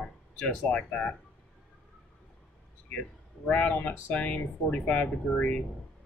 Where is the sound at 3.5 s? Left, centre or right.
Left.